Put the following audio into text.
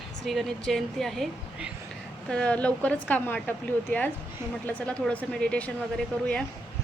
श्री गणेश जयंती आहे, तर लवकरच कामं आटपली होती आज. मग म्हटलं चला थोडंसं मेडिटेशन वगैरे करूया.